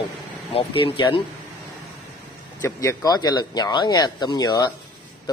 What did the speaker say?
Một kim chỉnh. Chụp giật có trợ lực nhỏ nha, tôm nhựa.